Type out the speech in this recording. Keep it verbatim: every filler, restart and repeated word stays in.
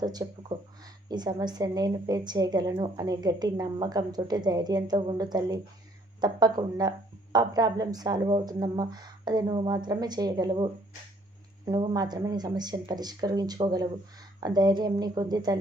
చెప్పుకో. ఈ సమస్య నేను ఫేస్ చేయగలను అనే గట్టి నమ్మకంతో ధైర్యంతో ఉండు తల్లి. తప్పకుండా ఆ ప్రాబ్లం సాల్వ్ అవుతుందమ్మా. అది నువ్వు మాత్రమే చేయగలవు. నువ్వు మాత్రమే నీ సమస్యను పరిష్కరించుకోగలవు. ఆ ధైర్యం నీకుంది తల్లి.